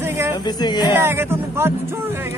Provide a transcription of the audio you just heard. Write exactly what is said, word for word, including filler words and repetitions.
हम पिसेंगे। तो बात छोड़।